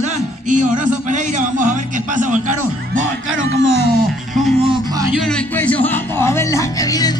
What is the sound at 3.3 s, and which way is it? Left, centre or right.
Speech, right.